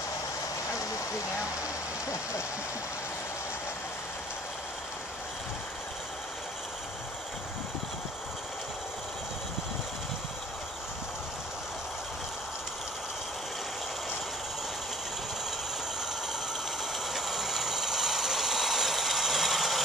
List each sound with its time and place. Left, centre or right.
16.9 s vehicle: centre